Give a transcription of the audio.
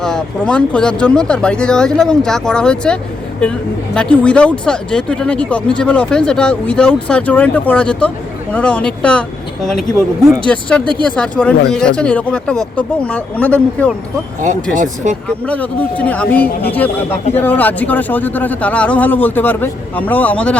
প্রমাণ খোঁজার জন্য তার বাড়িতে যাওয়া হয়েছিল এবং যা করা হয়েছে নাকি উইদাউট, যেহেতু এটা নাকি কগনিজেবল অফেন্স, এটা উইদাউট সার্চ ওয়ারেন্টও করা যেত। ওনারা অনেকটা মানে কি বলবো গুড জেস্টার দেখিয়ে সার্চ ওয়ারেন্ট নিয়ে গেছেন, এরকম একটা বক্তব্য ওনাদের মুখে অন্তত উঠে এসেছে। আমরা যতদূর চিনি, আমি নিজে, বাকি যারা ওরা আরজি করার সহযোগিতা আছে তারা আরও ভালো বলতে পারবে, আমরাও আমাদের।